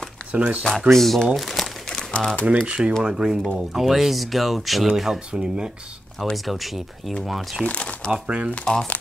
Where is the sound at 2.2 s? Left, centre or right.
Left.